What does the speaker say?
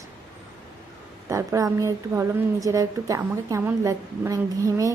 তারপর আমি একটু ভাবলাম নিজেরা একটু আমাকে কেমন মানে ঘেমে।